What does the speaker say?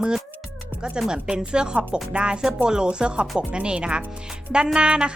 มืด ก็จะเหมือนเป็นเสื้อคอปกได้เสื้อโปโลเสื้อคอปกนั่นเองนะคะ ด้านหน้านะคะ